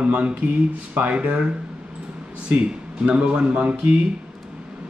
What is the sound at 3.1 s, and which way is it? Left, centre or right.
Speech, right.